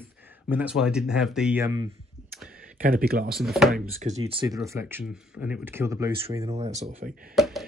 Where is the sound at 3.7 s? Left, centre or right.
Right.